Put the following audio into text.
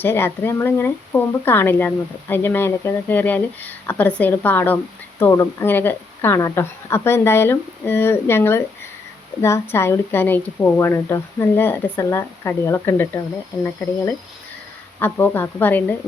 പക്ഷേ രാത്രി നമ്മളിങ്ങനെ പോകുമ്പോൾ കാണില്ല എന്ന് മാത്രം. അതിന്റെ മേലേക്കൊക്കെ കയറിയാൽ അപ്പുറ സൈഡ് പാടവും തോടും അങ്ങനെയൊക്കെ കാണാം കേട്ടോ. അപ്പോൾ എന്തായാലും ഞങ്ങൾ ഇതാ ചായ കുടിക്കാനായിട്ട് പോവുകയാണ് കേട്ടോ. നല്ല രസമുള്ള കടികളൊക്കെ ഉണ്ട് കേട്ടോ അവിടെ, എണ്ണക്കടികൾ. അപ്പോൾ കാക്കു പറയുന്നുണ്ട്.